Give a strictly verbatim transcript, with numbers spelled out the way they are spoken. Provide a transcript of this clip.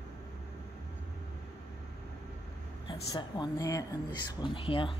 That's that one there and this one here.